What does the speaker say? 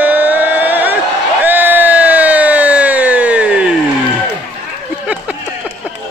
Hey!